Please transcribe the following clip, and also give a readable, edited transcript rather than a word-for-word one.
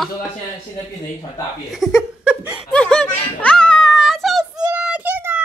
你说他现在变成一团大便。啊！臭死了！天哪！